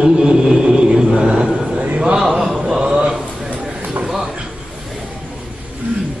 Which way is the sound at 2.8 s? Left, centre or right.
Right.